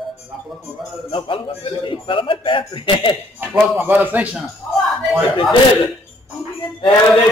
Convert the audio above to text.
A próxima agora. Não, fala mais perto, fala mais perto. A próxima agora sem chance. Tem certeza? Ela.